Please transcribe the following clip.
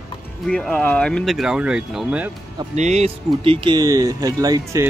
I am in the ground right now. मैं अपने scooty के हेडलाइट से।